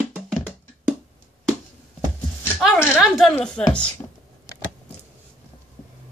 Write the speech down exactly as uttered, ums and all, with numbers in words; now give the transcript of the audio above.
Alright, I'm done with this.